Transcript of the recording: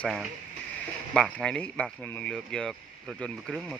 បាទថ្ងៃនេះបាទខ្ញុំនឹងលើកយករថយន្តមួយគ្រឿងមក។